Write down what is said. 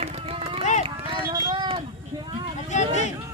Hati-hati.